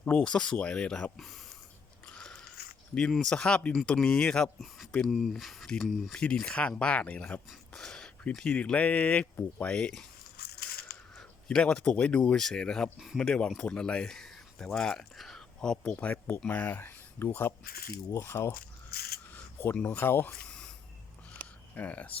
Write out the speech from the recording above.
ลูกซะสวยเลยนะครับ ดินสภาพดินตรงนี้ครับ เป็นดินที่ดินข้างบ้านเลยนะครับ พื้นที่เล็กๆปลูกไว้ ทีแรกว่าจะปลูกไว้ดูเฉยๆนะครับ ไม่ได้หวังผลอะไร แต่ว่า พอปลูกไปปลูกมาดูครับ ผิวของเขา ผลของเขาส